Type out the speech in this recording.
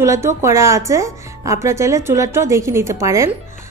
চুলাতেও করা আছে, আপনারা চাইলে চুলাটাও দেখে নিতে পারেন।